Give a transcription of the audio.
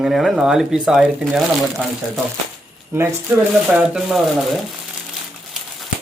അങ്ങനെയാണ് 4 പീസ് 1000-ന്റെയാണ് നമ്മൾ കാണിച്ചത് കേട്ടോ. നെക്സ്റ്റ് വരുന്ന പാറ്റേൺ എന്ന് പറയുന്നത്.